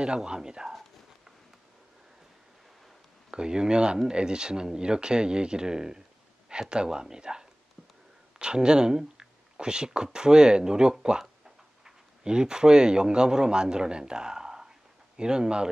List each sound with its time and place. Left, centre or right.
0.0 s speech: centre
3.3 s a man's voice: centre